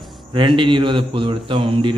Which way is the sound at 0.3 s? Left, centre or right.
Right.